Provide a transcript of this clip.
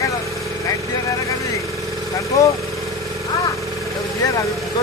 Light दिया direct अभी। संतो।